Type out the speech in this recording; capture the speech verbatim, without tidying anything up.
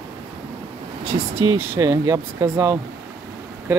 Чистейшее, я бы сказал,